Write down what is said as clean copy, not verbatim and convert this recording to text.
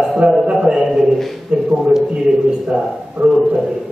La strada da prendere per convertire questa rotta che